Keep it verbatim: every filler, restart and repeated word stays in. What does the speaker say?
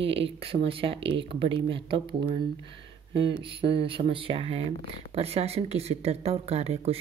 ये एक समस्या एक बड़ी महत्वपूर्ण समस्या है। प्रशासन की स्थिरता और कार्य।